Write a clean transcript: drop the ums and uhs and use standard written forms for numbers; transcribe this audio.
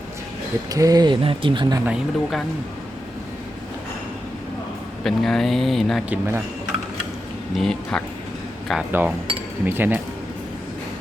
เฮ็ดเคน่ากินขนาดไหนมาดูกัน เป็นไง น่ากินไหมล่ะ นี่ผักกาดดองมีแค่เนี้ย